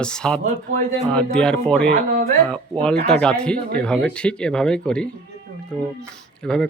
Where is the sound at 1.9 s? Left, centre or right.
Right.